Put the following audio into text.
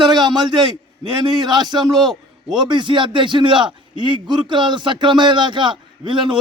అమలు చేయి. నేను ఈ రాష్ట్రంలో ఓబీసీ అధ్యక్షునిగా ఈ గురుకులాలు సక్రమయ్యేదాకా వీళ్ళను.